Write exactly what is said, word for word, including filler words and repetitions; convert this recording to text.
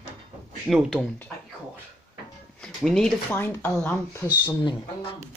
No, don't. I can't. We need to find a lamp or something. A lamp.